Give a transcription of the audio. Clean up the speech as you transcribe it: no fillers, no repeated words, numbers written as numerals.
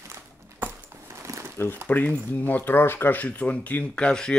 Îți prind motroșca și ți-o întind ca și.